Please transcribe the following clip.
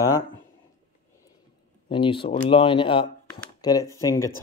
That. Then you sort of line it up, get it finger tight.